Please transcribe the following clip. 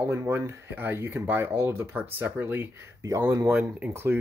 All-in-one, you can buy all of the parts separately. The all-in-one